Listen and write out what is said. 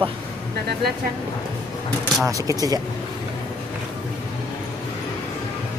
Apa? Ada belacan. Sikit saja.